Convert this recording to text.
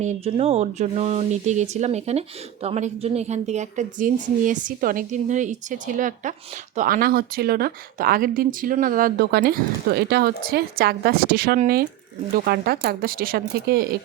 মেয়ের জন্য, ওর জন্য নিতে গেছিলাম এখানে। তো আমার জন্য এখান থেকে একটা জিন্স নিয়ে এসেছি। তো অনেক দিন ধরে ইচ্ছে ছিল একটা, তো আনা হচ্ছিল না, তো আগের দিন ছিল না দাদার দোকানে। তো এটা হচ্ছে চাকদা স্টেশনে দোকানটা, চাকদা স্টেশন থেকে।